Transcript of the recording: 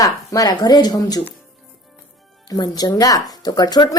મારા ઘરે જ સમજુ. મન ચંગા તો કઠોટ.